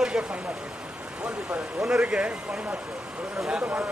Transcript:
Fine ಹಾಕಿ, ಓನರಿಗೆ fine ಹಾಕಿ.